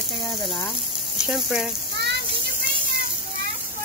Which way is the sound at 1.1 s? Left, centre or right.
Centre.